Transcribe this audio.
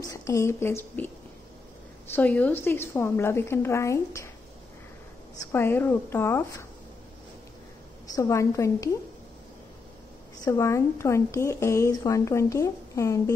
A plus B. So use this formula, we can write square root of, so 120, so 120, A is 120 and B.